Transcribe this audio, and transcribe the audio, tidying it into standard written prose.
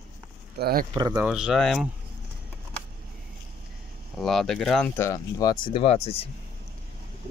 Так, продолжаем. Лада Гранта 2020.